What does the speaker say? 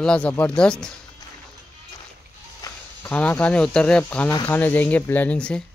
ज़बरदस्त खाना खाने उतर रहे, अब खाना खाने जाएंगे प्लानिंग से।